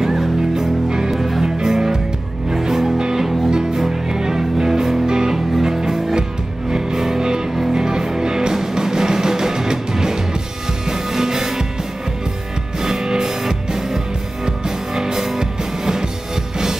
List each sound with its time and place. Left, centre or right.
0.0 s music: centre
1.1 s music: centre
1.4 s music: centre
3.4 s music: right
12.8 s music: centre
15.0 s music: centre